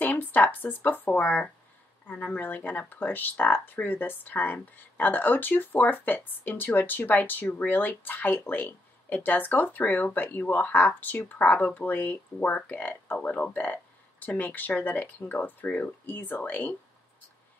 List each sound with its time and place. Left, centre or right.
0.0 s speech: left